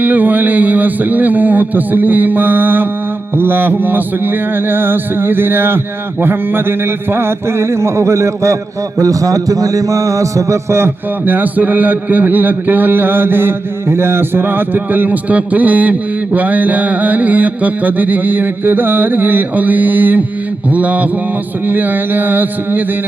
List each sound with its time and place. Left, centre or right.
0.0 s a man's voice: right
3.3 s music: right
9.0 s a man's voice: right